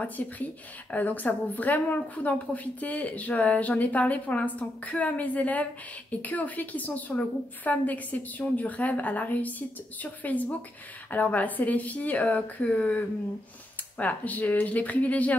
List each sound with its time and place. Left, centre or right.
0.0 s a woman's voice: left